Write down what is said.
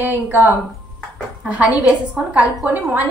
ఇంకా హనీ వేసేసుకొని కలుపుకొని మార్నింగ్.